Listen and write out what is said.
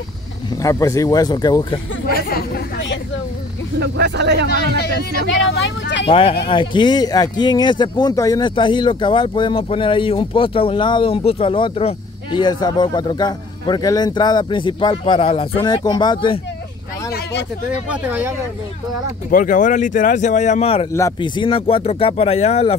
Ah, pues sí, hueso, ¿qué busca? Los huesos le llamaron la atención. Pero no hay mucha diferencia. Aquí en este punto, ahí donde está Gilo cabal, podemos poner ahí un posto a un lado, un posto al otro y el sabor 4K, porque es la entrada principal para la zona de combate. Porque ahora literal se va a llamar la piscina 4K para allá, la